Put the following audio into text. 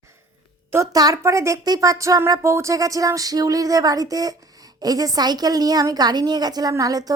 তো তারপরে দেখতেই পাচ্ছ আমরা পৌঁছে গেছিলাম শিউলিদের বাড়িতে। এই যে সাইকেল নিয়ে, আমি গাড়ি নিয়ে গেছিলাম, নালে তো।